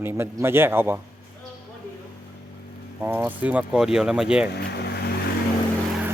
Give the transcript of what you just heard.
นี่มาแยกเอาบ่ อ๋อ ซื้อมากอเดียวแล้วมาแยกนะครับ